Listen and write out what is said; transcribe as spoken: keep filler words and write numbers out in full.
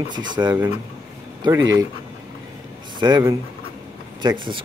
twenty-seven, thirty-eight, seven, Texas.